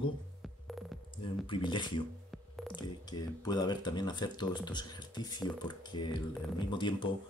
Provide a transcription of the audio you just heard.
Es un privilegio que pueda haber también hacer todos estos ejercicios, porque al mismo tiempo.